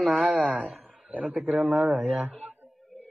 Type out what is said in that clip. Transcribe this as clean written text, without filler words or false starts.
Nada. Ya no te creo nada, ya.